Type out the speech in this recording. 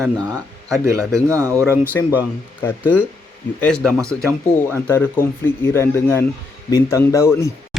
Anak, adalah dengar orang sembang kata US dah masuk campur antara konflik Iran dengan Bintang Daud ni.